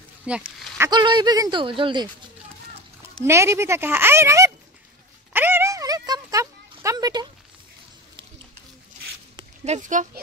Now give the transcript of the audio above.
যা, আকৌ লৈ আহিবি কিন্তু জলদি। নেৰিবি তাকে। এই ৰাহিব, আৰে, আৰে, আৰে, come, come, come বেটা। Let's go.